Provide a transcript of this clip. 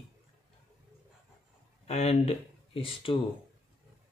and is to.